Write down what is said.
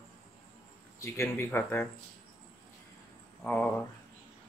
Chicken भी खाता है। और।